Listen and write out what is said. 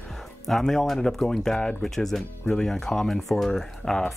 They all ended up going bad, which isn't really uncommon for